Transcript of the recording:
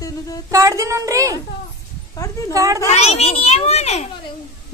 काट दी नुनरी, काट दी। टाइम ही नहीं है वो ने।